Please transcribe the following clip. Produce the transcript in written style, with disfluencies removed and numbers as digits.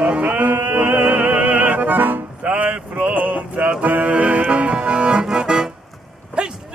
A te, sta in fronte a te.